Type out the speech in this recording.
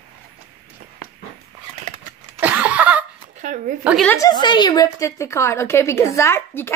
Can't rip it. Okay, let's just say he ripped it the card, okay? Because that, you can't.